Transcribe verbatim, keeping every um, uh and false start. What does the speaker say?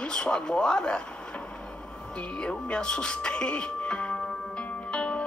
Isso agora? E eu me assustei.